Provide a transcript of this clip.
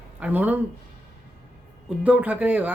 आणि म्हणून उद्धव ठाकरे.